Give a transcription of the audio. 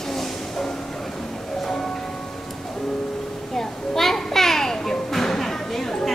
有块块。有块块，也有。